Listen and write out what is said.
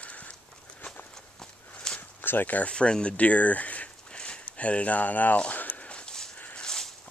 Looks like our friend the deer headed on out.